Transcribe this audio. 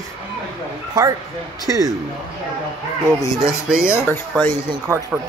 Part 2 will be this video. First Freddy's in Clarksburg,